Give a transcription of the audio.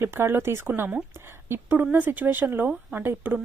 ఫ్లిప్కార్ట్లో తీసుకున్నాము. ఇప్పుడున్న సిచ్యువేషన్లో అంటే ఇప్పుడున్న